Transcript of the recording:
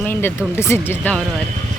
இந்த தொண்டு செஞ்சுட்டு தான் வருவார்.